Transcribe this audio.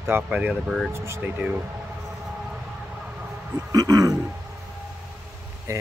Off by the other birds, which they do.